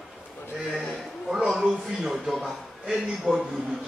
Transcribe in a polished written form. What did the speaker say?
Ọlọ́run ló ń fìyàn jọba, anybody ò lè.